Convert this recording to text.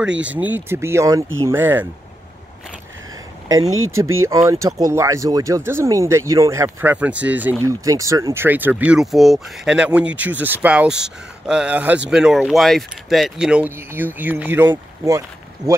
Priorities need to be on Iman and need to be on taqwa Allah Azza wa Jal. It doesn't mean that you don't have preferences and you think certain traits are beautiful and that when you choose a spouse, a husband or a wife, that you know you don't want what